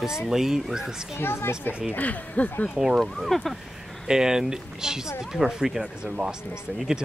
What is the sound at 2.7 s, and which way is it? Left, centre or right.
Speech, centre.